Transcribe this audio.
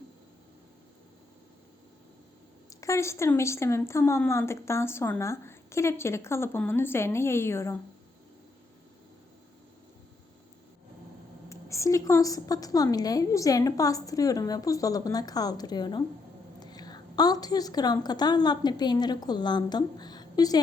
Karıştırma işlemim tamamlandıktan sonra kelepçeli kalıbımın üzerine yayıyorum. Silikon spatulam ile üzerini bastırıyorum ve buzdolabına kaldırıyorum. 600 gram kadar labne peyniri kullandım.